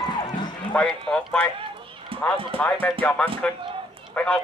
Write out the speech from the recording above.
ไปออกไป เท้าสุดท้ายแม่นยำมากขึ้น ไปออก